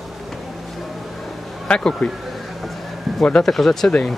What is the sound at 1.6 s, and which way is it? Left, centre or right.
Speech, left.